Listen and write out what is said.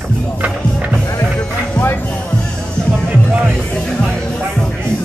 You're playing twice? I'm playing twice. This is my final game.